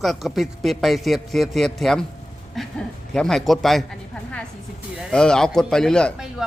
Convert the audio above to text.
ก็ปิดไปเสียดเสียดเสียดแถม แถมให้กดไป อันนี้1,544แล้ว เออเอากดไปเรื่อยๆ ไม่รวม